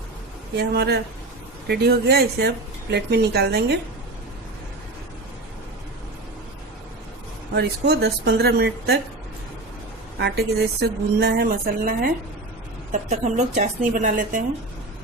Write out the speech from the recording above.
ये हमारा रेडी हो गया। इसे अब प्लेट में निकाल देंगे और इसको 10-15 मिनट तक आटे के जैसे गूंदना है, मसलना है। तब तक हम लोग चाशनी बना लेते हैं।